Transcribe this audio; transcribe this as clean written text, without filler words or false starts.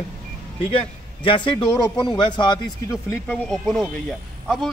ठीक है, जैसे ही डोर ओपन हुआ है साथ ही इसकी जो फ्लिप है वो ओपन हो गई है। अब।